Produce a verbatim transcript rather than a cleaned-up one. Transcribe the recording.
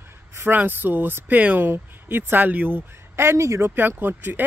France o, Spain o, Italy o, any European country.